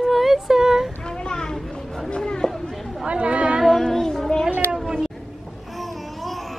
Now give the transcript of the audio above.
Hermosa. Hola. Hola.